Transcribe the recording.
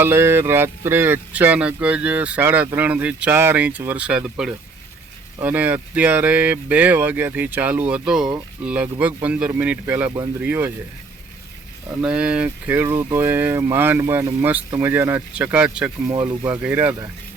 કાલે રાત્રે અચાનક જ 3.5થી 4 ઇંચ વરસાદ પડ્યો અને અત્યારે 2 વાગ્યાથી ચાલુ હતો, લગભગ 15 મિનિટ પહેલાં બંધ રહ્યો છે. અને ખેડૂતોએ માંડ માંડ મસ્ત મજાના ચકાચક મોલ ઊભા કર્યા હતા.